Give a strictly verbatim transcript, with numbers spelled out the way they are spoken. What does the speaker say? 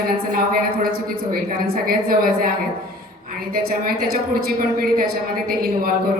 जणांचं नाव घेणं थोडं चुकीचं होईल, कारण सगळ्यात जवळचे आहेत आणि त्याच्यामुळे त्याच्या पुढची पण पिढी त्याच्यामध्ये ते इन्व्हॉल्व करून.